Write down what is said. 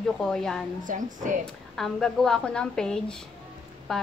Ko yan. Sunset. Gagawa ako ng page.